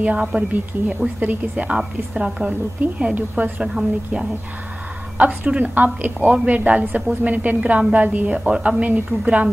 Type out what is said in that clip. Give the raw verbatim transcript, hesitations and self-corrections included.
यहाँ पर भी की है, उस तरीके से आप इस तरह कर लो, ठीक है, जो फर्स्ट वन हमने किया है। अब स्टूडेंट आप एक और वेट डालें, सपोज मैंने टेन ग्राम डाल दी है और अब मैंने टू ग्राम।